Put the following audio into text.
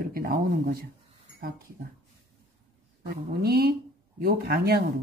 이렇게 나오는 거죠. 바퀴가. 그 부분이 요 방향으로.